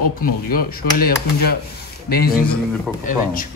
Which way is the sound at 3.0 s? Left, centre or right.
Left.